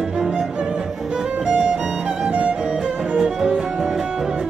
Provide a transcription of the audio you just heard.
(no speech)